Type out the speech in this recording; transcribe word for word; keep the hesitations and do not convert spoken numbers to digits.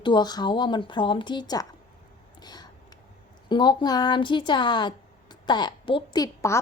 ตัวเขาอะมันพร้อมที่จะ งอกงามที่จะแตะปุ๊บติดปั๊บ